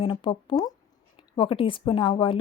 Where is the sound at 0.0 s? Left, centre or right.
Centre.